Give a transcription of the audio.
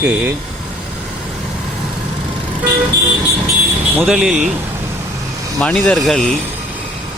முதலில் மனிதர்கள்.